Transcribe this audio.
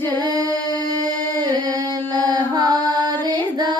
लहारदा।